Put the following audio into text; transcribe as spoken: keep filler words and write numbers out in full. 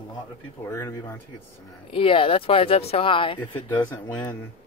A lot of people are going to be buying tickets tonight. Yeah, that's why it's up so high. If it doesn't win.